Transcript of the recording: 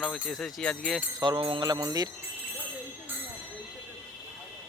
আমরা এসেছি আজকে সর্বমঙ্গলা মন্দির।